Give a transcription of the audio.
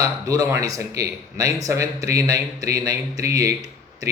ದೂರವಾಣಿ ಸಂಖ್ಯೆ 97393938.